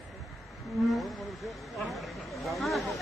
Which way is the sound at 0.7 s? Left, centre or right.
Centre.